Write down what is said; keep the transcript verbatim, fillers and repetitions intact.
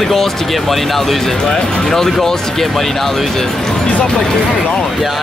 The goal is to get money, not lose it. What? You know the goal is to get money, not lose it. He's up like three hundred dollars. Yeah.